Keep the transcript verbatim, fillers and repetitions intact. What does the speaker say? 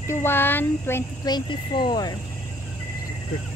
one, twenty twenty-four.